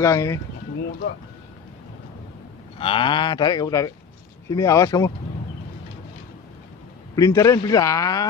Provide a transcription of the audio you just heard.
Pegang ini. Ah, tarik kamu, tarik. Sini, awas kamu. Pelincerin, pelincer.